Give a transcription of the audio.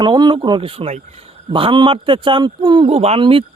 অন্য কোনো কিছু নাই। ভান মারতে চান, পুঙ্গু ভান।